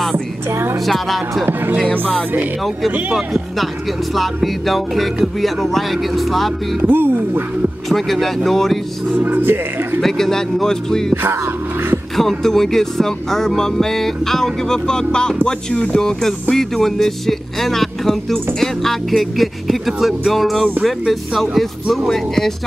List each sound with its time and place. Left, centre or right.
0.8 s speech: centre
1.8 s speech: left
3.1 s speech: centre
4.6 s speech: centre
6.9 s speech: right
7.9 s speech: centre
9.1 s speech: right
9.9 s speech: centre
12.2 s speech: centre
15.4 s speech: left
16.0 s speech: centre